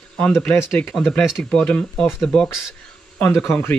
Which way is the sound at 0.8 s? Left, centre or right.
Centre.